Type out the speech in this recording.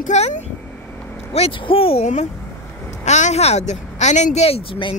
With whom I had an engagement.